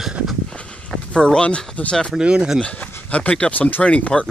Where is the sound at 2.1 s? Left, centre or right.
Centre.